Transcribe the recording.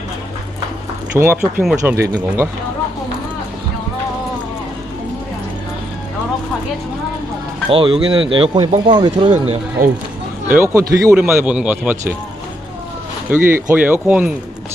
종합 쇼핑몰처럼 돼 있는 건가? 여러 건물이 아닐까? 여러 가게 중 하나인 거다. 어, 여기는 에어컨이 빵빵하게 틀어져 있네요. 어우, 에어컨 되게 오랜만에 보는 것 같아, 맞지? 여기 거의 에어컨.